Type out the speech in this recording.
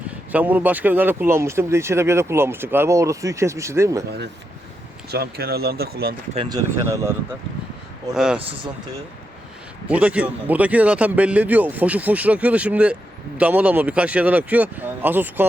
Sen bunu başka bir yerde kullanmıştın. Bir de içeride bir yerde kullanmıştın. Galiba orada suyu kesmişti, değil mi? Aynen. Cam kenarlarında kullandık, pencere kenarlarında. Oradaki sızıntıyı Buradaki de zaten belli ediyor. Foşur foşur akıyor da şimdi damla damla birkaç yerden akıyor. Aynen. Asıl su.